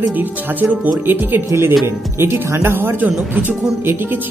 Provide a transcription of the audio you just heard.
আকৃতির ছাঁচের উপর এটিকে ঢেলে দেবেন। এটি ঠান্ডা হওয়ার জন্য কিছুক্ষণ এটিকে।